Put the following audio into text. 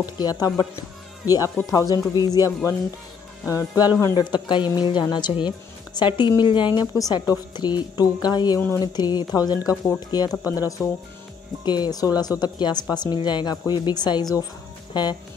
किया था, बट ये आपको 1000 रुपीज़ या 1200 तक का ये मिल जाना चाहिए। सेट ही मिल जाएंगे आपको, set of 3 2 का ये उन्होंने 3000 का कोट किया था, 1500 के 1600 तक के आसपास मिल जाएगा आपको। ये big size of है।